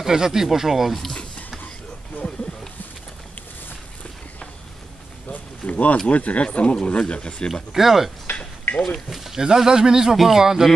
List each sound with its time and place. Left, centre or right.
0.0 s speech: centre
5.3 s a sound: left
6.0 s speech: left
7.7 s speech: centre
8.3 s a sound: left
9.1 s speech: centre
9.4 s speech: centre